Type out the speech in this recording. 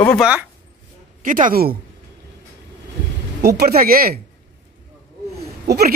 ओ पापा, क्या था तू? ऊपर था के? ऊपर।